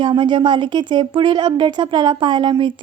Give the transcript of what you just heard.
म्हणजे मालिकेचे पुढील अपडेट्स आपल्याला पाहायला मिळतील.